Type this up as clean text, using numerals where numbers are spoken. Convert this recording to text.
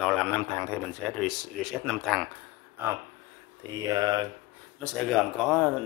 Làm 5 thằng thì mình sẽ reset 5 thằng không? Thì nó sẽ gồm có.